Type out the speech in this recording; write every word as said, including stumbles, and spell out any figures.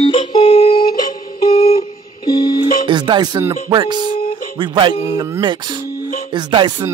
It's dice in the bricks. We right in the mix. It's dice in